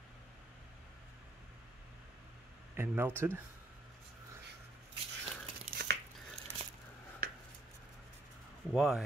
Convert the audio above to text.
And melted. Why?